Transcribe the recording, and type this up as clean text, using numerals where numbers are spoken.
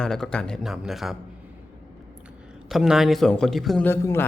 แล้วก็การแนะนำนะครับ ทำนายในส่วนของคนที่เพิ่งเลิกเพิ่งลา